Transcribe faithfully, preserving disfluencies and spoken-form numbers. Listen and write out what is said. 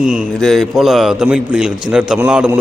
இதே போல் தமிழ் புலிகள் கட்சியினர் தமிழ்நாடு முழு.